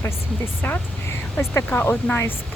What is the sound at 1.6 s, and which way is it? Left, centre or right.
Speech, left.